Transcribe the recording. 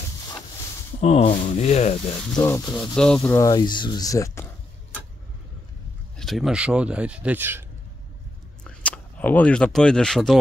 On jede dobro, dobro, a izuzetno. Eto, imaš ovde, ajde, gde ćeš? A voliš da pojedeš od.